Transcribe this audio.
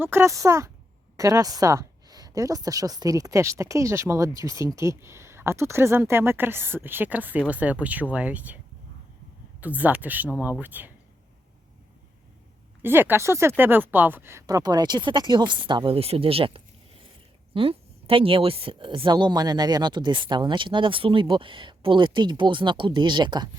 Ну, краса, краса. 96-й рік теж такий же ж молодюсінький. А тут хризантеми ще красиво себе почувають. Тут затишно, мабуть. Жека, що це в тебе впав прапорець? Чи це так його вставили сюди, Жек? М? Та ні, ось заломане, навірно, туди ставили. Значить, треба всунути, бо полетить Бог зна куди, Жека.